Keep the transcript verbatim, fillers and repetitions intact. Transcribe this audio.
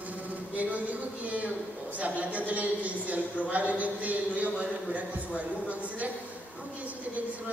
Él nos dijo que, o sea, planteándole que si probablemente no iba a poder recuperar con sus alumnos, etcétera, no, que eso tenía que ser una